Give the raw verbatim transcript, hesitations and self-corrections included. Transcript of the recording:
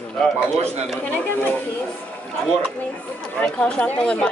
Молочное, но Can I get my keys? Творог. I call Shaka with my.